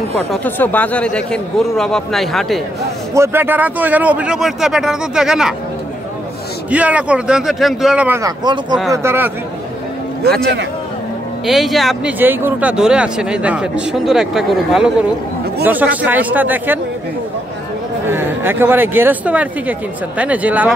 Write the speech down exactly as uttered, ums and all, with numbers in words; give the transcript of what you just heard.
সংকট, অথচ বাজারে দেখেন গরুর অভাব নাই হাটে। ওই বেটারা তো এখানে অফিসে বসতে, বেটারা তো দেখে না কি একটা করে দেন, ঠ্যাং দুই একটা ভাঙা কত কষ্ট দ্বারা আছি। আচ্ছা, এই যে আপনি যেই গরুটা ধরে আছেন, এই দেখেন সুন্দর একটা গরু, ভালো গরু। দর্শক সাইজটা দেখেন, একেবারে গেরস্ত বাড়ি থেকে কিনছেন তাই না? যে লালন।